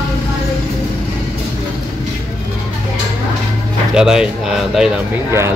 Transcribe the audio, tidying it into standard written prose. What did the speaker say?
Ra đây, đây là miếng gà.